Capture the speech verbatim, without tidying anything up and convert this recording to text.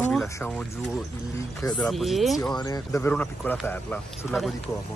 Vi lasciamo giù il link della Sì. posizione. È davvero una piccola perla sul lago di Como.